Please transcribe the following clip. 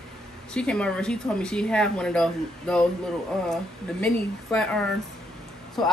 She came over and she told me she had one of those little the mini flat irons. So I